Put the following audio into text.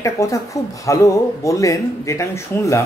একটা কথা খুব ভালো বললেন, যেটা আমি শুনলাম।